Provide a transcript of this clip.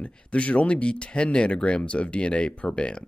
There should only be 10 nanograms of DNA per band.